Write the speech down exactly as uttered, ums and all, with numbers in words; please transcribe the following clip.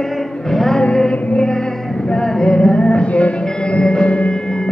At it again, at it again.